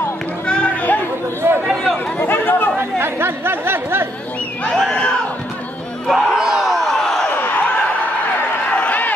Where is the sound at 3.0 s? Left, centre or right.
Right.